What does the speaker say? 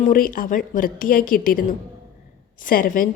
മുറി അവൾ വൃത്തിയാക്കിയിട്ടിരുന്നു. സെർവന്റ്.